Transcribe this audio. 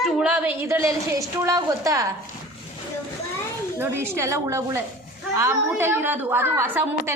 ಹುಳವೇ ಇದರಲ್ಲಿ. ಎಷ್ಟು ಹುಳ ಗೊತ್ತಾ? ನೋಡಿ, ಇಷ್ಟೆಲ್ಲ ಹುಳಗಳೇ ಆ ಮೂಟೆಲಿ ಇರೋದು. ಅದು ಹೊಸ ಮೂಟೆ.